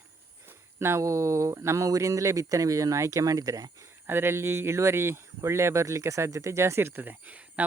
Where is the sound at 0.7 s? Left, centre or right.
Right.